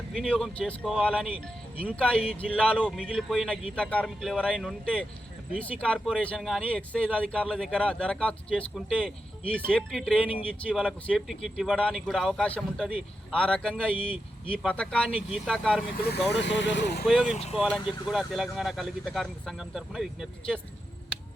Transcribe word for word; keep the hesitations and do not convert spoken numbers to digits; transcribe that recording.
సద్వినియోగం చేసుకోవాలని, ఇంకా ఈ జిల్లాలో మిగిలిపోయిన గీతా కార్మికులు ఎవరైనా ఉంటే బీసీ కార్పొరేషన్ కానీ ఎక్సైజ్ అధికారుల దగ్గర దరఖాస్తు చేసుకుంటే ఈ సేఫ్టీ ట్రైనింగ్ ఇచ్చి వాళ్ళకు సేఫ్టీ కిట్ ఇవ్వడానికి కూడా అవకాశం ఉంటుంది. ఆ రకంగా ఈ ఈ పథకాన్ని గీతా కార్మికులు, గౌడ సోదరులు ఉపయోగించుకోవాలని చెప్పి కూడా తెలంగాణ కల్లుగీత కార్మిక సంఘం తరఫున విజ్ఞప్తి చేస్తుంది.